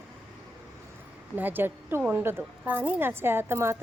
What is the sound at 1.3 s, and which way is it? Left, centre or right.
A woman's voice, right.